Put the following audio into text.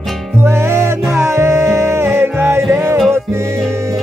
Suena en aire hostil.